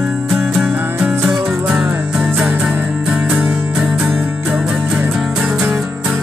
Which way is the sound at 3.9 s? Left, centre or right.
Centre.